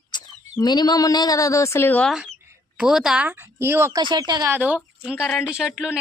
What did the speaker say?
Minimum ఉన్నాయి కదా దోస్తులు. ఇగో పూత ఈ ఒక్క చెట్టే కాదు, ఇంకా 2 చెట్లు.